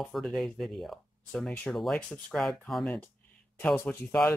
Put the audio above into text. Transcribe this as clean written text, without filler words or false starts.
For today's video. So make sure to like, subscribe, comment, tell us what you thought.